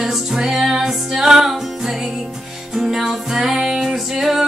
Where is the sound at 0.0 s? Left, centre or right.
Centre.